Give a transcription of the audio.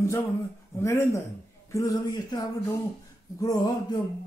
हुन्छ भन्नु हुँदैन नि त। फिलोसफी यस्तो खालको ठाउँ कुरो हो त्यो।